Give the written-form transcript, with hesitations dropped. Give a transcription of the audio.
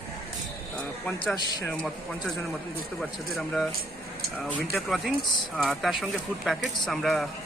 50 জনের মতন দুস্থ বাচ্চাদের আমরা উইন্টার ক্লথিংস, তার সঙ্গে ফুড প্যাকেটস আমরা।